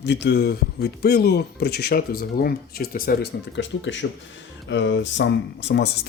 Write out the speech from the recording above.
Від пилу прочищати, загалом чисто сервісна така штука, щоб сама система.